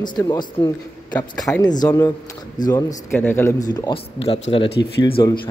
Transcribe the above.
Sonst im Osten gab es keine Sonne, sonst generell im Südosten gab es relativ viel Sonnenschein.